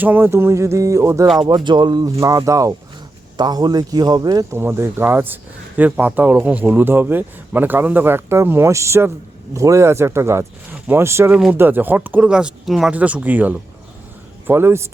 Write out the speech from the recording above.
সময় তুমি যদি ওদের আবার জল না দাও তাহলে কি হবে, তোমাদের গাছের পাতা ওরকম হলুদ হবে। মানে কারণ দেখো, একটা ময়েশ্চার ধরে আছে একটা গাছ, ময়েশ্চারের মধ্যে আছে, হট করে গাছ মাটিটা শুকিয়ে গেল, ফলে ওই।